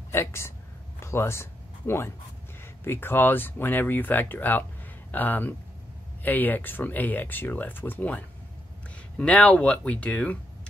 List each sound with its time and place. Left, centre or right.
0.1 s speech: left
9.2 s speech: centre